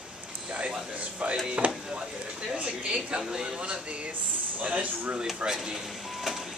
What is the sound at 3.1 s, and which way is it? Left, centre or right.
Speech, centre.